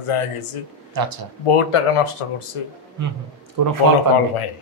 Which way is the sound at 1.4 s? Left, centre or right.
Left.